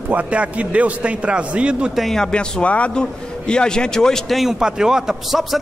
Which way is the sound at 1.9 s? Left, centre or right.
Centre.